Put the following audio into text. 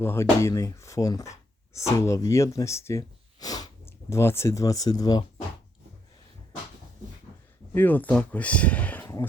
Благодійний фонд "Сила в єдності" 2022. І отак ось.